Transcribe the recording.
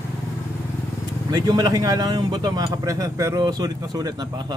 Medyo malaki nga lang yung buto, mga kapresas, pero sulit na sulit, napakasarap.